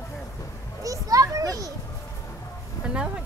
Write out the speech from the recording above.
Discovery. Another one.